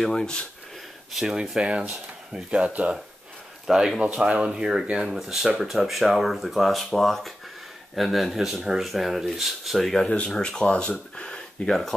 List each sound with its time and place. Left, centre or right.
0.0 s speech: centre
1.2 s speech: centre
3.6 s speech: centre
10.0 s speech: centre